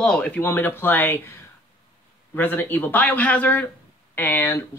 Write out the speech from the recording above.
If you want me to play Resident Evil Biohazard and